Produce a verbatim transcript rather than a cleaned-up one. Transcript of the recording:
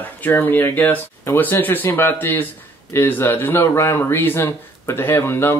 Germany, I guess. And what's interesting about these is uh, there's no rhyme or reason, but they have them numbered.